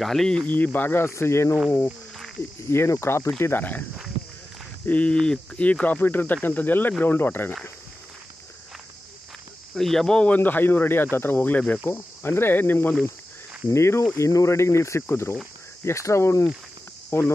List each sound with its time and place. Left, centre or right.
0.0 s speech: centre
0.5 s speech: left
2.7 s speech: left
4.8 s speech: centre
9.8 s speech: centre
10.3 s speech: left